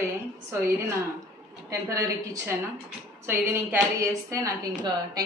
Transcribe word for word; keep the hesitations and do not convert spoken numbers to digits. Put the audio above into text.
So ఇది నా temporary kitchen. So ఇది నేను క్యారీ చేస్తే నాకు ఇంకా.